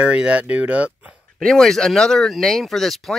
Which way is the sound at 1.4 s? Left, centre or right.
Centre.